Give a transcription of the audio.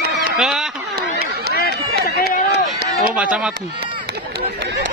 Oh, Pak Camat.